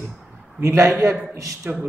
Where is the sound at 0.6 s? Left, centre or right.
Right.